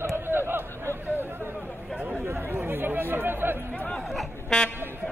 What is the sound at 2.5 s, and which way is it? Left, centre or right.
Speech, right.